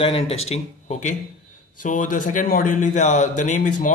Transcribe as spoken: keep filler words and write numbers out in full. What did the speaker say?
And testing. Okay, so the second module is uh, the name is